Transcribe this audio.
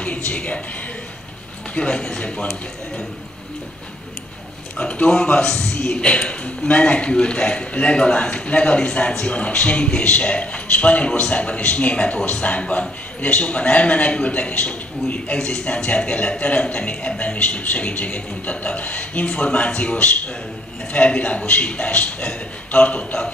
Segítséget. Következő pont. A donbassi menekültek legalizációnak segítése Spanyolországban és Németországban. Ugye sokan elmenekültek, és ott új egzisztenciát kellett teremteni, ebben is segítséget nyújtottak. Információs felvilágosítást tartottak.